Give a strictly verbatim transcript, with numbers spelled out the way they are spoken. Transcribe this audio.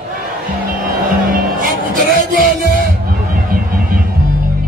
Ọ pụtara ego ole?